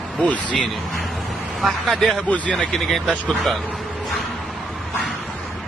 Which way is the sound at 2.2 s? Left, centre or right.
Left.